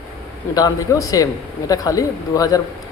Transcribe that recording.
ডান দিকেও সেম, এটা খালি 2000।